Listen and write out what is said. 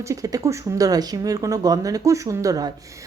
খেতে খুব সুন্দর হয়, সিমুইয়ের কোনো গন্ধ নেই, খুব সুন্দর হয়।